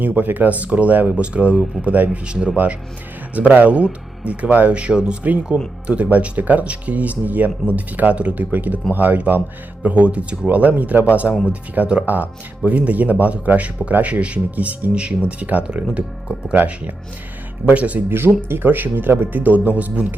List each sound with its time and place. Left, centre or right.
0.0 s speech: right
3.3 s speech: right
16.6 s speech: right
18.1 s speech: right